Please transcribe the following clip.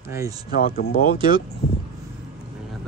Đây so cụm bố trước.